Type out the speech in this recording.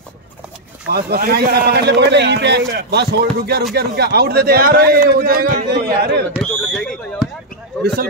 बस बस नाइस है, पकड़ ले पकड़ ले, यहीं पे बस। होल्ड, रुक गया रुक गया रुक गया, आउट दे दे यार, ये हो जाएगा यार। विसल।